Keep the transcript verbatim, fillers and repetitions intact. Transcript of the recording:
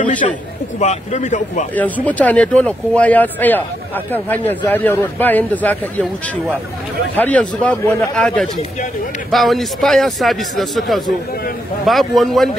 Wuce. Uku ba, kilomita uku ba. Yanzu mutane dole kowa ya tsaya akan hanyar Zaria Road, ba yanda zaka iya wucewa. Har yanzu babu wani agaji, ba wani fire service da suka zo, babu wani wanda.